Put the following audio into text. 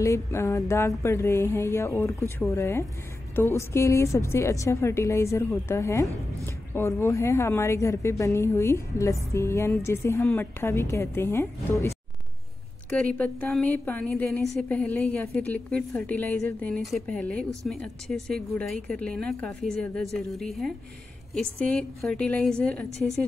दाग पड़ रहे हैं या और कुछ हो रहा है, तो उसके लिए सबसे अच्छा फर्टिलाइज़र होता है और वो है हमारे घर पे बनी हुई लस्सी, यानी जिसे हम मट्ठा भी कहते हैं। तो इस करी पत्ता में पानी देने से पहले या फिर लिक्विड फर्टिलाइज़र देने से पहले उसमें अच्छे से गुड़ाई कर लेना काफ़ी ज़्यादा ज़रूरी है। इससे फर्टिलाइज़र अच्छे से